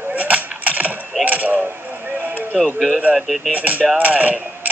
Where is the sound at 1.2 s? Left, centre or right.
Right.